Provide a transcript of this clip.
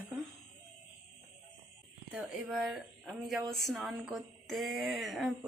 তো এবার আমি যাব স্নান করতে।